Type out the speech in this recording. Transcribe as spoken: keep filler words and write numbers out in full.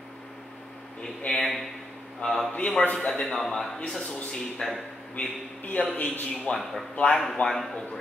Okay, and uh, pleomorphic adenoma is associated with P L A G one or P L A G one over.